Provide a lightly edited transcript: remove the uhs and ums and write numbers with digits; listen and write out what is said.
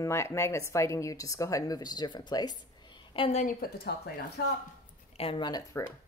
Magnet's fighting you, just go ahead and move it to a different place. And then you put the top plate on top and run it through.